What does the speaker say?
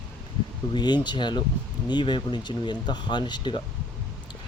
నువ్వు ఏం చేయాలో, నీ వైపు నుంచి నువ్వు ఎంత హానెస్ట్గా.